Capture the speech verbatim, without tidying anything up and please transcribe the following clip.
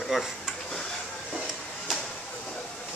Όχι.